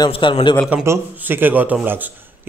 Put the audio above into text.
నమస్కారం అండి, welcome to CK Gowtham vlogs.